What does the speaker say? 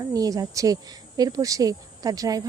নিয়ে যাচ্ছে। এরপর সে তার ড্রাইভার।